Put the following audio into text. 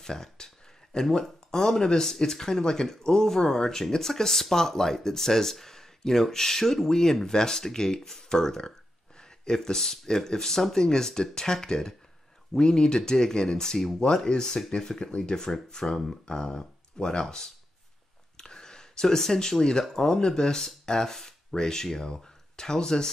Effect. And what omnibus, it's kind of like an overarching, it's like a spotlight that says, you know, should we investigate further? If something is detected, we need to dig in and see what is significantly different from what else. So essentially, the omnibus F ratio tells us